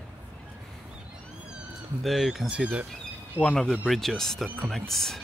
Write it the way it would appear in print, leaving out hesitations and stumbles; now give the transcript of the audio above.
And there you can see one of the bridges that connects